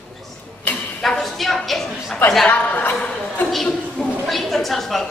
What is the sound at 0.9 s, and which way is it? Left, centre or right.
A man's voice, centre.